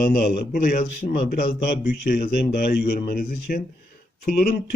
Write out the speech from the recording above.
Alır. Burada yazmışım ama biraz daha büyükçe yazayım daha iyi görmeniz için. Florun